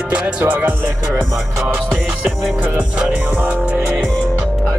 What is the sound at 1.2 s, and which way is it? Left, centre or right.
Speech, centre.